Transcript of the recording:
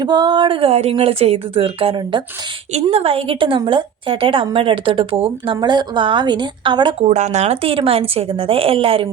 ഒരുപാട് കാര്യങ്ങൾ ചെയ്ത് തീർക്കാനുണ്ട്. ഇന്ന് വൈകിട്ട് നമ്മൾ ചേട്ടയുടെ അമ്മയുടെ അടുത്തോട്ട് പോവും. നമ്മൾ വാവിന് അവിടെ കൂടാമെന്നാണ് തീരുമാനിച്ചേക്കുന്നത് എല്ലാവരും.